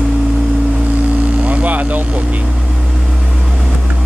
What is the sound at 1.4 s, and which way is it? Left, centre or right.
Vehicle, right.